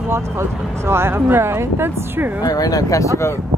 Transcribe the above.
Lots of husbands, so I have my Right, that's true. All right, right now, cast your vote.